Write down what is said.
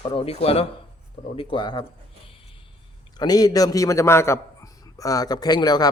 ถอดออกดีกว่าเนาะถอดออกดีกว่าครับ อันนี้เดิมทีมันจะมากับแข้งแล้วครับ